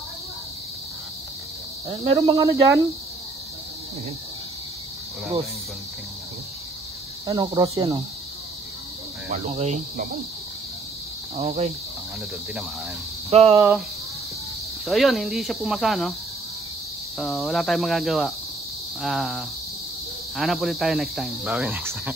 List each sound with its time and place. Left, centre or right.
1.9 s speech: centre
7.2 s speech: centre
9.3 s speech: right
11.3 s speech: right
13.3 s speech: centre
13.6 s speech: centre
14.9 s cricket: centre
17.2 s cricket: centre